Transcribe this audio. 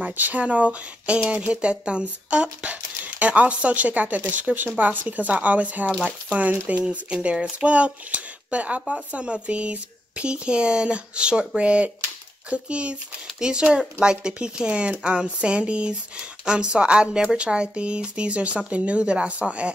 My channel and hit that thumbs up, and also check out the description box because I always have like fun things in there as well. But I bought some of these pecan shortbread cookies. These are like the pecan sandies. So I've never tried these. These are something new that I saw at